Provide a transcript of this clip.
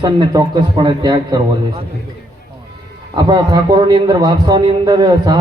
વ્યસનને ચોક્કસપણે ત્યાગ કરવો જોઈએ. આપણા ઠાકોરોની અંદર વારસાની અંદર.